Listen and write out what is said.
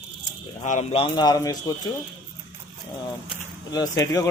హారం, లాంగ్ హారం వేసుకోవచ్చు. ఇలా సెట్గా.